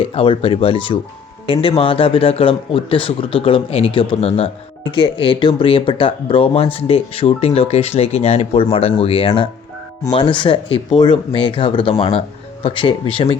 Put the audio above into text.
അവൾ പരിപാലിച്ചു. എന്റെ മാതാപിതാക്കളും ഉറ്റ സുഹൃത്തുക്കളും എനിക്കൊപ്പം നിന്ന്. എനിക്ക് ഏറ്റവും പ്രിയപ്പെട്ട ബ്രോമാൻസിന്റെ ഷൂട്ടിംഗ് ലൊക്കേഷനിലേക്ക് ഞാനിപ്പോൾ മടങ്ങുകയാണ്. മനസ്സ് ഇപ്പോഴും മേഘാവൃതമാണ്. പക്ഷേ വിഷമിക്കാൻ.